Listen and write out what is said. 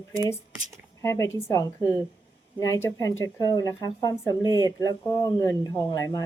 Empress ไพ่ใบที่สองคือ Knight of Pentacles นะคะ ความสำเร็จแล้วก็เงินทองไหลมา